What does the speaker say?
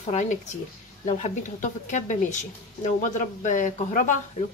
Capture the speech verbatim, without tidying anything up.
علينا كتير. لو حابين تحطوها في الكبه ماشي، لو مضرب كهرباء.